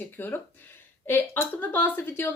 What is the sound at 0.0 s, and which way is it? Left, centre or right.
Speech, left.